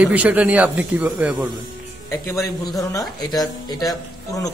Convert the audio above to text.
এই বিষয়টা নিয়ে আপনি কি বলবেন? একেবারে ভুল ধারণা, এটা পুরনো।